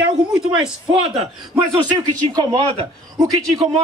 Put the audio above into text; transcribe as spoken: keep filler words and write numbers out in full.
É algo muito mais foda, mas eu sei o que te incomoda. O que te incomoda.